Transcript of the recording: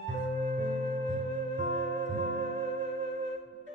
(no speech)